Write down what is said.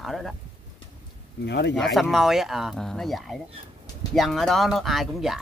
Đó đó. Nhỏ đó dạy. Nhỏ xăm môi á, nó dạy đó. Dân ở đó nó ai cũng dạy.